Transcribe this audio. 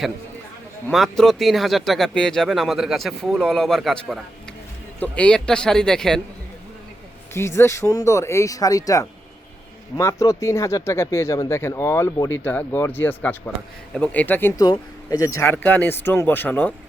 মাত্র 3000 টাকা পেয়ে যাবেন আমাদের কাছে, ফুল অল ওভার কাজ করা। তো এই একটা শাড়ি দেখেন কি যে সুন্দর, এই শাড়িটা মাত্র 3000 টাকা পেয়ে যাবেন। দেখেন অল বডিটা গর্জিয়াস কাজ করা, এবং এটা কিন্তু এই যে ঝাড়খান স্ট্রং বসানো।